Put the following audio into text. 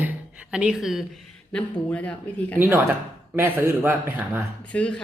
อันนี้คือน้ำปูนะเจ้า วิธีการ อันนี้หน่อจากแม่ซื้อหรือว่าไปหามา ซื้อค่ะ